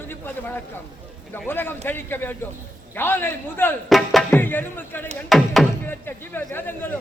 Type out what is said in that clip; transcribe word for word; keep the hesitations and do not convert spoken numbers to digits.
துதிப்பது வழக்கம். இந்த உலகம் செழிக்க வேண்டும். யானை முதல் எறும்பு கடை எண்பத்தி நான்கு லட்ச ஜீவ வேதங்களும்.